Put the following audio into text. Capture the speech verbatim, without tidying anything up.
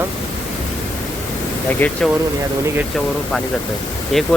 या गेटच्या वरून, या दोन्ही गेटच्या वरून पाणी जातं. एक.